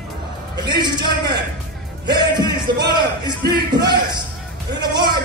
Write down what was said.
And ladies and gentlemen, here it is, the button is being pressed. And in a while,